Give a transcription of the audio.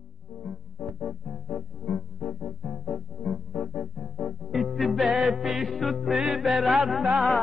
И тебе пишу, тебе радна.